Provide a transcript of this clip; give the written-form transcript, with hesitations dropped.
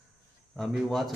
आम्ही वाच.